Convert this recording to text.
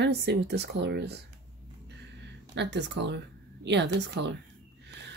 Trying to see what this color is. Not this color. Yeah, this color.